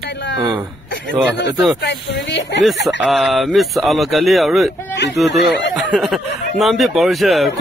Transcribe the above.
To etu Miss Alokali aru etu tu naam bi pahorise.